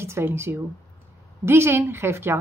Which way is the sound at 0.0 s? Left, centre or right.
Right.